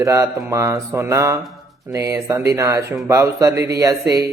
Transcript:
ગુજરાતમાં સોના અને ચાંદીના શું ભાવ ચાલી રહ્યા છે?